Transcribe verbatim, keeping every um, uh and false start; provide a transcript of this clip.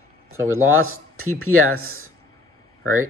So we lost T P S, right?